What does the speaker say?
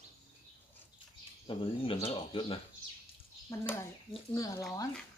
แต่วันนี้เหงื่อไม่ออกเยอะนะ มันเหนื่อยเหงื่อร้อน